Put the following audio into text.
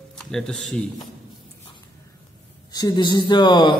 Let us see. See, this is the